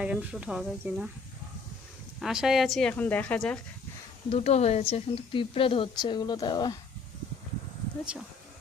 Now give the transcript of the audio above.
Dragon fruit হবে কি না আশায় আছি, এখন দেখা যাক। দুটো হয়েছে, কিন্তু পিঁপড়ে ধরছে এগুলোতে আবার, বুঝেছো?